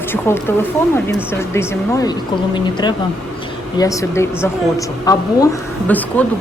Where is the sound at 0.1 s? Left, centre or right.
Centre.